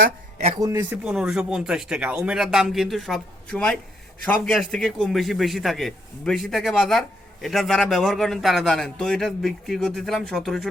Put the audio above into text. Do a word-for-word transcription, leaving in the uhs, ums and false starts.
এখন নিচ্ছি পনেরোশো পঞ্চাশ টাকা। ওমেরার দাম কিন্তু সব সময় সব গ্যাস থেকে কম বেশি বেশি থাকে, বেশি থাকে বাজার, এটা যারা ব্যবহার করেন তারা জানেন। তো এটা বিক্রি করতেছিলাম সতেরোশো।